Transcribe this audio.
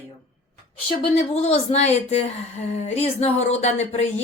Щоби не було, знаєте, різного роду неприємностей.